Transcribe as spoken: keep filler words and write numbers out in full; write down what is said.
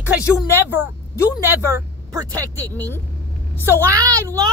Because you never, you never protected me. So I lost.